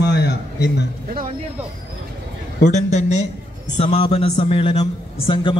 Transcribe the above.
ഇന്ന് ഉടൻ തന്നെ സമാപന സമ്മേളനം സംഗമ.